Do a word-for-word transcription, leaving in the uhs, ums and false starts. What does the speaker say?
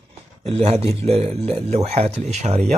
هذه اللوحات الإشهارية.